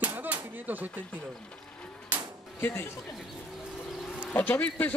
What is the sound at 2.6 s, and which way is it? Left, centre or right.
Speech, left.